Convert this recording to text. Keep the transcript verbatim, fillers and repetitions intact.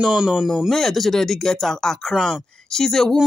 No, no, no. May Edochie already get her, her crown. She's a woman.